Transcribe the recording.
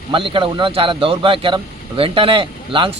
మళ్ళీ ఇక్కడ ఉండడం చాలా దౌర్భాగ్యకరం. వెంటనే లాంగ్